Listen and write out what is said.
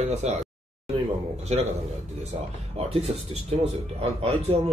がさ、今もう頭かなんかやっててさ、あ、テキサスって知ってますよって、あいつはもう。